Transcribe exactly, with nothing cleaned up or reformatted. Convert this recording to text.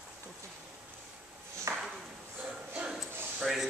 Praise.